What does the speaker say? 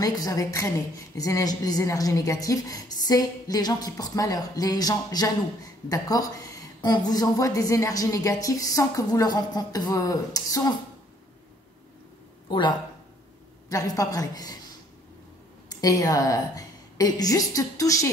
Que vous avez traîné. Les énergies négatives, c'est les gens qui portent malheur, les gens jaloux, d'accord? On vous envoie des énergies négatives sans que vous le rencontriez. Sans... Oh là, j'arrive pas à parler. Et juste toucher.